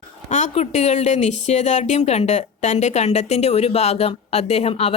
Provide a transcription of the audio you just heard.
ആ കുട്ടികളുടെ നിശ്ചയദാർഢ്യം കണ്ട് തന്റെ കണ്ടത്തിന്റെ ഒരു ഭാഗം അദ്ദേഹം.